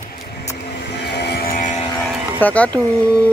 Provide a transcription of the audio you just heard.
Kakadu.